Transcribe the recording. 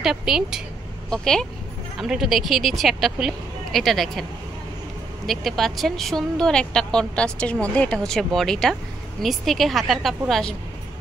একটা প্রিন্ট, ওকে, আমরা একটু দেখিয়ে দিচ্ছি একটা খুলে। এটা দেখেন, দেখতে পাচ্ছেন সুন্দর একটা কন্ট্রাস্টের মধ্যে। এটা হচ্ছে বডিটা, নিচ থেকে হাতার কাপড় আসবে।